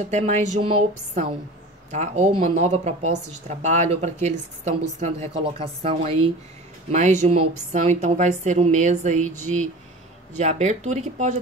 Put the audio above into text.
Até mais de uma opção, tá? Ou uma nova proposta de trabalho, ou para aqueles que estão buscando recolocação aí, mais de uma opção. Então, vai ser um mês aí de abertura e que pode